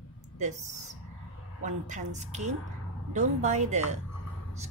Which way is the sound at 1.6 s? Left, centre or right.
Centre.